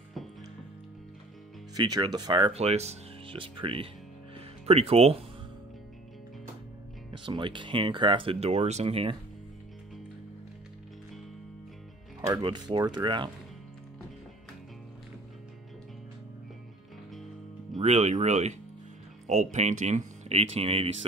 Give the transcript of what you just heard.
Feature of the fireplace is just pretty, pretty cool. Got some like handcrafted doors in here. Hardwood floor throughout. Really, really old painting, 1886.